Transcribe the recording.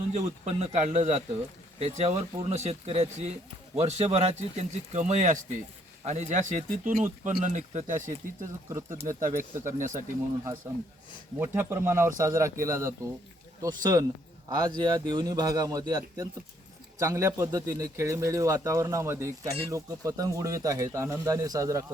जे उत्पन्न काढलं जातं त्याच्यावर पूर्ण शेतकऱ्याची वर्षभराची त्यांची कमाई असते आणि ज्या शेतीतून उत्पन्न निघतं त्या शेतीचं कृतज्ञता व्यक्त करण्यासाठी म्हणून हा सण मोठ्या प्रमाणावर साजरा केला जातो. तो सण आज या देवणी भागामध्ये अत्यंत चांगल्या पद्धतीने खेळीमेळी वातावरणामध्ये काही लोक पतंग उडवित आहेत, आनंदाने साजरा.